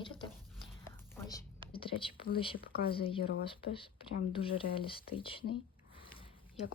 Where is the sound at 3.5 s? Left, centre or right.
Centre.